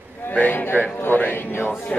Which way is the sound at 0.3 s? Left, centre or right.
Left.